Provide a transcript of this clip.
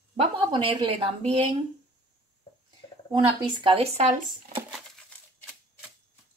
Vamos a ponerle también una pizca de sal.